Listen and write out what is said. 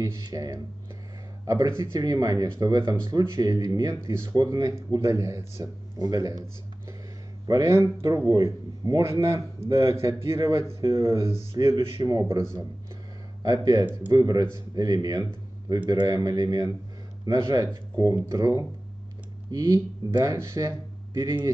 Перемещаем. Обратите внимание, что в этом случае элемент исходный удаляется. Вариант другой. Можно копировать следующим образом. Опять выбрать элемент, выбираем элемент, нажать Ctrl и дальше перенести.